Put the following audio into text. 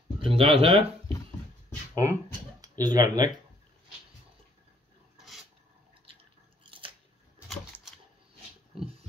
W tym garze jest garnek.